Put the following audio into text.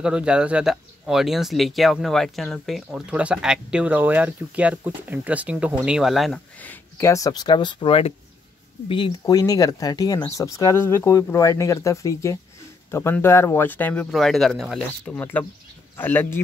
करो, ज़्यादा से ज़्यादा ऑडियंस लेके आओ अपने वाइट चैनल पे और थोड़ा सा एक्टिव रहो यार, क्योंकि यार कुछ इंटरेस्टिंग तो होने ही वाला है ना। क्योंकि यार सब्सक्राइबर्स प्रोवाइड भी कोई नहीं करता है, ठीक है ना, सब्सक्राइबर्स भी कोई प्रोवाइड नहीं करता है फ्री के, तो अपन तो यार वॉच टाइम भी प्रोवाइड करने वाले हैं, तो मतलब अलग ही।